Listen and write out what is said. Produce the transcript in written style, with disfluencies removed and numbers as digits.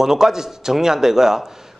번호까지 정리한다 이거야.